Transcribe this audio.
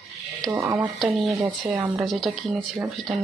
তো আমারটা নিয়ে গেছে, আমরা যেটা কিনেছিলাম সেটা।